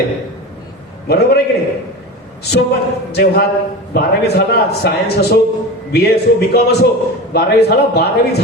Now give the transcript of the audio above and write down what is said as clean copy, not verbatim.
बरोबर आहे की नाही? सोबत जेव्हा 12वी झाला, सायन्स असो, बीए असो, बीकॉम असो, 12वी झाला, 12वी.